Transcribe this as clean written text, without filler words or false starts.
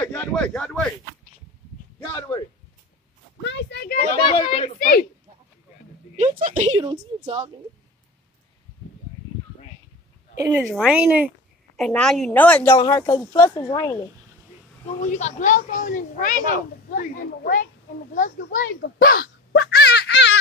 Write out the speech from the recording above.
Get out the way, get out the way. Get out the way. Mike said, get out the way, baby. You talking. And it's raining, and now you know it don't hurt because plus it's raining. But when you got gloves on, it's raining, and the wet, and the gloves get wet, you go bah, bah, ah, ah.